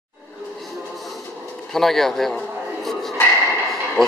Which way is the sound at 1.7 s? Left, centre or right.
Centre.